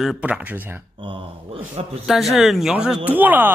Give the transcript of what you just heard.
不咋值钱。哦，我都说不值。但是你要是多了。